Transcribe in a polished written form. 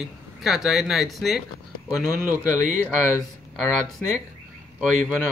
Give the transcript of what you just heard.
Cat-eyed Nightsnake, or known locally as a rat snake, or even a